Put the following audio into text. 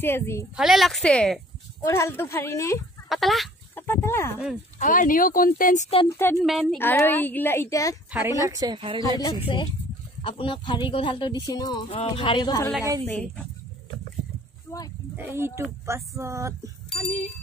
আজি। ভালে লাগছে। কঁঠালটো ভাৰি নে? পাতলা। পাতলা। আমাৰ নিউ কণ্টেষ্টেণ্ট মেন। আৰু এইগিলা এতিয়া ভাৰি লাগছে, ভাৰি লাগছে। আপোনাক ভাৰি কঁঠালটো দিছে ন? ভাৰি কঁঠাল লগাই দিছে। এইটো পাছত।